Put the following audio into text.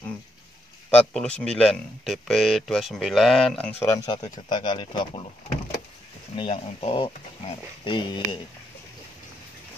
49, DP 29, angsuran 1 juta kali 20. Ini yang untuk Matic.